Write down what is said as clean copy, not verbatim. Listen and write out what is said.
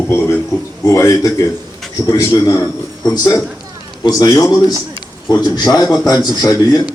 Половинку. Буває і таке, що прийшли на концерт, познайомились, потім шайба, танці в шайбі є.